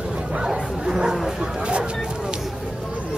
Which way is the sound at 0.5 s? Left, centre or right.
Centre.